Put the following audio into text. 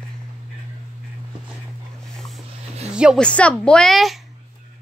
Yo, what's up, boy?